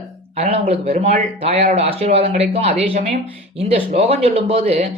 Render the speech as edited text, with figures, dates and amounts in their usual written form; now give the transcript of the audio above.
அதனால உங்களுக்கு பெருமாள் தாயாரோட ஆசீர்வாதம் கிடைக்கும். அதே சமயம் இந்த ஸ்லோகம் சொல்லும்போது